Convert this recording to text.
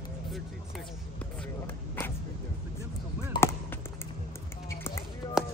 13-6. Against the wind.